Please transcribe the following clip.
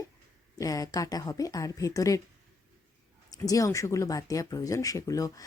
কাটা হবে, আর ভেতরের যে অংশগুলো বাদ দেওয়া প্রয়োজন সেগুলো।